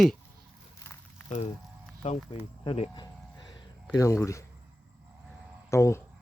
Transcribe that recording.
เออ2 ปีเท่านี้ พี่น้องดูดิ โต